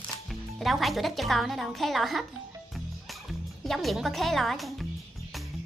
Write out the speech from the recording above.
Thì đâu phải chủ đích cho con nữa đâu, khế lo hết. Giống gì cũng có khế lo hết trơn.